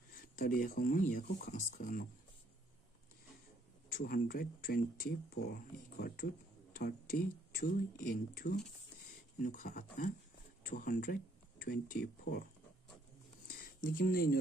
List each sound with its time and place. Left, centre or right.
0.2 s speech: left
4.0 s speech: left
13.8 s speech: left